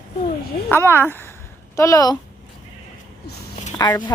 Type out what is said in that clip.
আমা তোলো। আর।